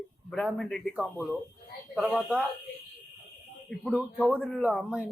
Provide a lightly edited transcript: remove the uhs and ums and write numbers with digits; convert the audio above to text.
బ్రాహ్మణ్ రెడ్డి కాంబోలో, తర్వాత ఇప్పుడు చౌదరిలో అమ్మాయిని.